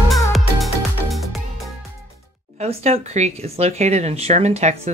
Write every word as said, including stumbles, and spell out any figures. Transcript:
Post Oak Creek is located in Sherman, Texas.